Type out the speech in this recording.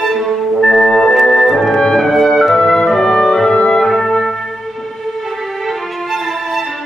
(no speech)